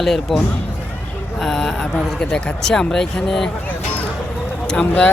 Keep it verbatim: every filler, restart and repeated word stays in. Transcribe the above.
বন আপনাদেরকে দেখাচ্ছি। আমরা এখানে আমরা।